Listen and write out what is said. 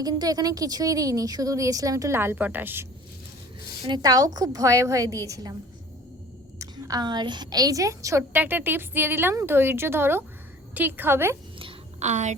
কিন্তু এখানে কিছুই দিইনি, শুধু দিয়েছিলাম একটু লাল পটাশ, মানে তাও খুব ভয়ে ভয়ে দিয়েছিলাম। আর এই যে ছোট্ট একটা টিপস দিয়ে দিলাম, ধৈর্য ধরো, ঠিক হবে। আর।